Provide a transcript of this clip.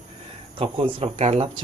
ขอบคุณสำหรับการรับชม